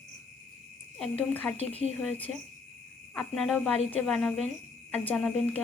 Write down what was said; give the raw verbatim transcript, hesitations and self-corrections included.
একদম খাঁটি ঘি হয়েছে। আপনারাও বাড়িতে বানাবেন আর জানাবেন।